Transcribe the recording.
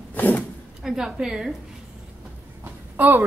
I got pear. Oh.